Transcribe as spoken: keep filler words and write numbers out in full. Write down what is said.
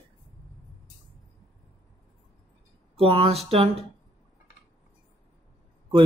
Constant.